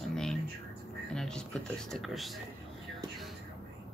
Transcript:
My name, and I just put those stickers.